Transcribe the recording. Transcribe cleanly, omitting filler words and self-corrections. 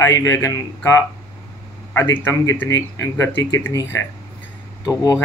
Wagon का अधिकतम गति कितनी है? तो वो है।